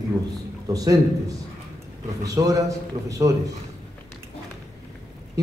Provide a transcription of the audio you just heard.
Docentes, profesoras, profesores.